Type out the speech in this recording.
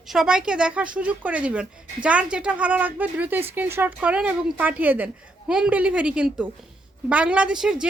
সবাইকে দেখার সুযোগ করে দিবেন। যার যেটা ভালো লাগবে দ্রুত স্ক্রিনশট করেন এবং পাঠিয়ে দেন। হোম ডেলিভারি কিন্তু বাংলাদেশের যে।